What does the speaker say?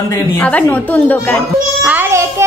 আবার নতুন দোকান। আর একে।